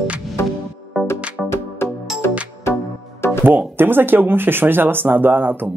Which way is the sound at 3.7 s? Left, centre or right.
Right.